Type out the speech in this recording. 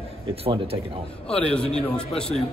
It's fun to take it home. Oh, it is, and, you know, especially